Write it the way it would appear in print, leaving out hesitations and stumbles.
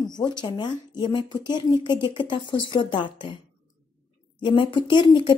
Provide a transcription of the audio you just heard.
Vocea mea e mai puternică decât a fost vreodată. E mai puternică.